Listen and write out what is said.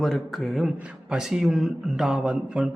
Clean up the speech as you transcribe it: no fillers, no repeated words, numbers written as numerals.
ஒருவருக்குப் பசியுண்டாவதானால்.